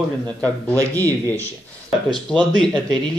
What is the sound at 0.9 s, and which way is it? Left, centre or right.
A man's voice, centre.